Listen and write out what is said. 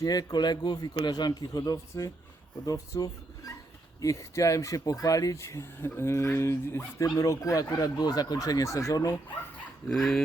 Kolegów i koleżanki hodowców i chciałem się pochwalić. W tym roku akurat było zakończenie sezonu.